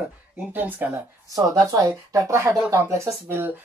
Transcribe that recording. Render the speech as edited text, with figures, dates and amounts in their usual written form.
Intense color. So that's why tetrahedral complexes will